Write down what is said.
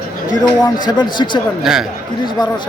01767 30 12।